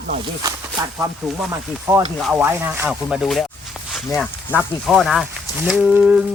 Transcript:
หน่อยดิตัดความสูงประมาณกี่ข้อที่เขาเอาไว้นะอ้าวคุณมาดูแล้ว เนี่ยนับกี่ข้อนะหนึ่ง